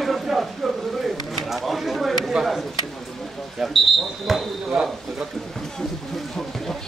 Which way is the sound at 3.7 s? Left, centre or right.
Centre.